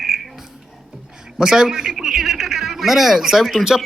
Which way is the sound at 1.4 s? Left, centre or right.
Centre.